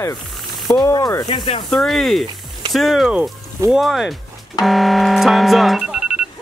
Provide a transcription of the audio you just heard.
5, 4, 3, 2, 1. Time's up.